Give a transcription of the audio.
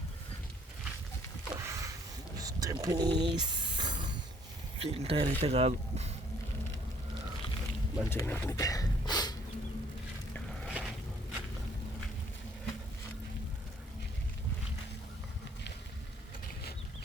Stepney seal tyre అయితే కాదు, మంచిగానే ఉంది.